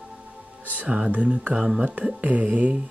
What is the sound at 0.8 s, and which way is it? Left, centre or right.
Speech, right.